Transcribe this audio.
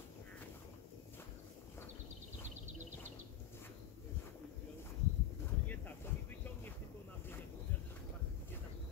To nie tak, to mi wyciągniesz tylko na brzeg, jak mówię, że to bardziej.